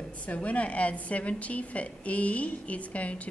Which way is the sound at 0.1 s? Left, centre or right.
Left.